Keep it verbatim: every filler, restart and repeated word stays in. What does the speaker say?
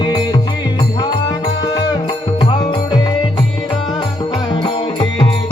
हेची ध्यान आवडे निरंतर.